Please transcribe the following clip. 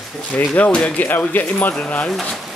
There you go, are we getting modernised?